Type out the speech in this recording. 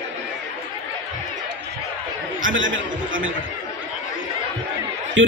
ಆಮೇಲೆ ಆಮೇಲೆ ಆಮೇಲೆ.